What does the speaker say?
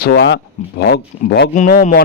ছোঁয়া ভগ্ন।